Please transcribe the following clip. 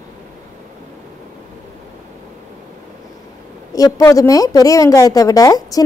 எப்போதுமே பெரிய வெங்காயத்தை விட சின்ன